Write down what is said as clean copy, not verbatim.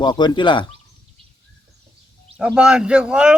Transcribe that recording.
บอกเพิ่นติล่ะ ชาวบ้านจะก็